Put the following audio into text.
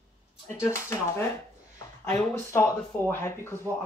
A dusting of it. I always start at the forehead because what I